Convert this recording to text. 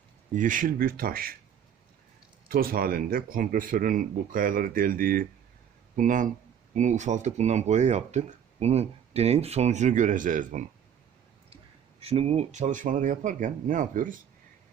Yeşil bir taş. Toz halinde kompresörün bu kayaları deldiği, bunu ufaltıp bundan boya yaptık. Bunu deneyip sonucunu göreceğiz bunu. Şimdi bu çalışmaları yaparken ne yapıyoruz?